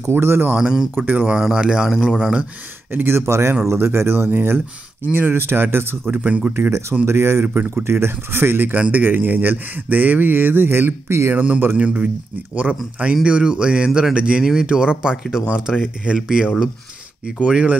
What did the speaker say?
കൂടുതലും ആൺകുട്ടികളോടാണ് അല്ലെ ആണുങ്ങളോടാണ് എനിക്കിത് പറയാനുള്ളത്. കാര്യം എന്ന് പറഞ്ഞു കഴിഞ്ഞാൽ ഇങ്ങനൊരു സ്റ്റാറ്റസ് ഒരു പെൺകുട്ടിയുടെ, സുന്ദരിയായ ഒരു പെൺകുട്ടിയുടെ പ്രൊഫൈലിൽ കണ്ടു കഴിഞ്ഞ് കഴിഞ്ഞാൽ ദയവ് ചെയ്ത് ഹെൽപ്പ് ചെയ്യണമെന്നും പറഞ്ഞുകൊണ്ട് അതിന്റെ ഒരു എന്താ പറയണ്ടേ, ജെന്യൂനിറ്റി ഉറപ്പാക്കിയിട്ട് മാത്രമേ ഹെൽപ്പ് ചെയ്യാവുള്ളൂ. ഈ കോഴികളെല്ലാം.